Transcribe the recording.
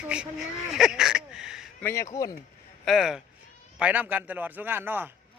ตูนคนงาม แม่ยายคุณ เออ ไปนำกันตลอดสู่งานเนาะ